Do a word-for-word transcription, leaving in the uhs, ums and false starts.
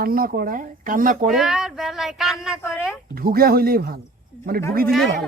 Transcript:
কান্না করা কান্না করে। ঢুকার বেলায় কান্না করে। ঢুকে হইলেই ভাল, মানে ঢুকি দিলে ভাল।